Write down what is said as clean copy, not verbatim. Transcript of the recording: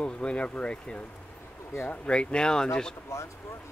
Whenever I can. Yeah, right now I'm just. What the blind's for?